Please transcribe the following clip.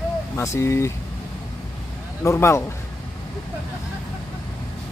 Masih normal.